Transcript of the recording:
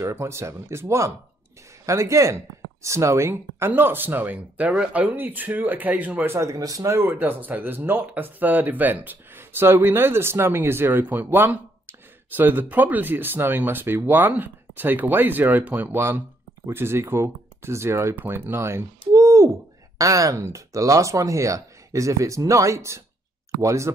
0.7 is 1. And again, snowing and not snowing. There are only two occasions where it's either going to snow or it doesn't snow. There's not a third event. So we know that snowing is 0.1. So the probability it's snowing must be 1. Take away 0.1, which is equal to 0.9. Woo! And the last one here is if it's night, what is the